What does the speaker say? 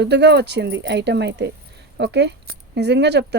అరుదుగా వచ్చింది ఐటమ్ అయితే. ఓకే, నిజంగా చెప్తాను.